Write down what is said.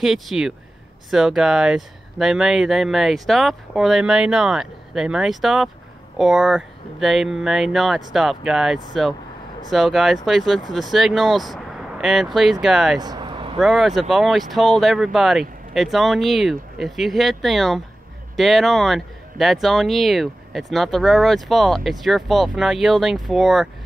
Hit you. So guys, they may stop or they may not. They may stop or they may not stop, guys. So guys, please listen to the signals, and please guys, railroads have always told everybody it's on you. If you hit them dead on, that's on you. It's not the railroad's fault. It's your fault for not yielding for